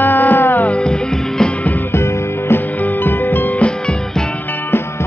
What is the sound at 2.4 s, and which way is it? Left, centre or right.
Music, left.